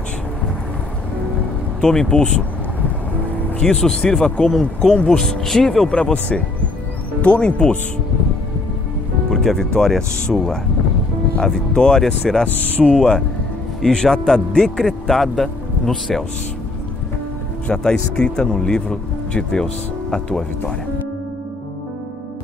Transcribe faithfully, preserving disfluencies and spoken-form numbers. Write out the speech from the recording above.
Tome impulso. Que isso sirva como um combustível para você. Tome impulso, porque a vitória é sua. A vitória será sua e já está decretada nos céus. Já está escrita no livro de Deus a tua vitória.